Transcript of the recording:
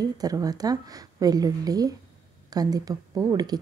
తర్వాత వెల్లుల్లి, కందిపప్పు ఉడికి.